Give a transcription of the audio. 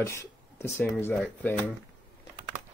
Much the same exact thing.